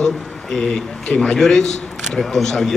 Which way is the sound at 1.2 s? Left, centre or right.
Centre.